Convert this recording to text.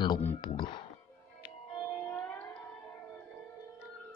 30.